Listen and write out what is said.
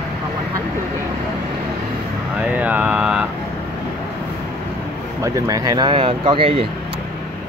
Còn Hoành Thánh chưa chịu. Ở trên mạng hay nói có cái gì?